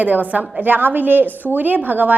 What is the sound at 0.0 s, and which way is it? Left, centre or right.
A woman's voice, right.